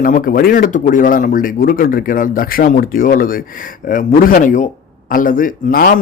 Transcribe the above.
நமக்கு வழிநடத்தக்கூடியவர்களாக நம்மளுடைய குருக்கள் இருக்கிறார், தட்சிணாமூர்த்தியோ அல்லது முருகனையோ அல்லது நாம்.